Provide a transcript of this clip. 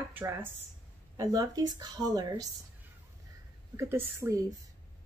Dress. I love these colors. Look at this sleeve.